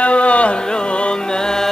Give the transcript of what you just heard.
Oğlum.